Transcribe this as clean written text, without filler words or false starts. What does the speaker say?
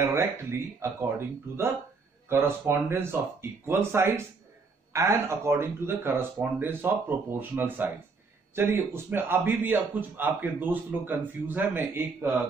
Directly according to the correspondence of equal sides and according to the correspondence of proportional sides. चलिए, उसमें अभी भी अब कुछ आपके दोस्त लोग कंफ्यूज है, मैं एक